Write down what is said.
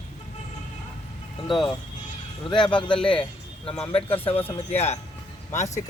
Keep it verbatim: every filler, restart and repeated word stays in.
ಒಂದು ಹೃದಯ ಭಾಗದಲ್ಲಿ ನಮ್ಮ ಅಂಬೇಡ್ಕರ್ ಸೇವಾ ಸಮಿತಿಯ ಮಾಸಿಕ.